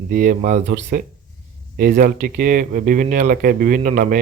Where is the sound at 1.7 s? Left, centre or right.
Right.